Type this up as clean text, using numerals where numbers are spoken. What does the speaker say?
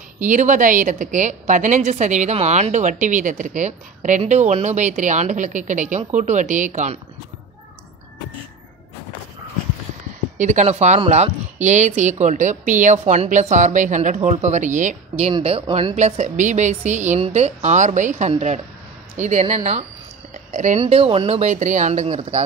20,000க்கு 15% ஆண்டு வட்டி வீதத்திற்கு 2 1/3 ஆண்டுகளுக்கு கிடைக்கும் கூட்டு வட்டியை காண். இதுக்கான formula A is equal to P of 1 plus R by 100 whole power A into 1 plus B by C into R by 100. இது என்னென்னா 2 1/3 ஆண்டுங்கிறதுக்காக.